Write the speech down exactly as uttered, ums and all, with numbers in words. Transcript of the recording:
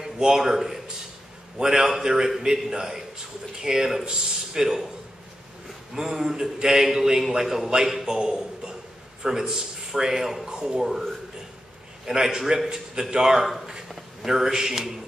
Watered it, went out there at midnight with a can of spittle, moon dangling like a light bulb from its frail cord, and I dripped the dark, nourishing.